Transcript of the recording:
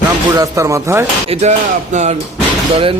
রামপুর রাস্তার মাথায়। এটা আপনার ধরেন।